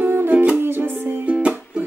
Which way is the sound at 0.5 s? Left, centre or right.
Right.